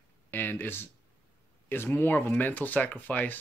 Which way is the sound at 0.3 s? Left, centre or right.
Left.